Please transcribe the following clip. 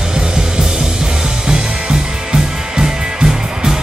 (no speech)